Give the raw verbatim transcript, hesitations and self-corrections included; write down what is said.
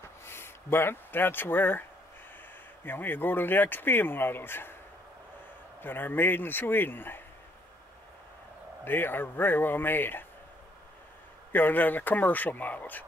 But that's where, you know, you go to the X P models that are made in Sweden. They are very well made. You know, they're the commercial models.